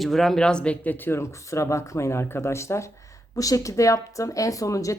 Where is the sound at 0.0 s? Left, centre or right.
Centre.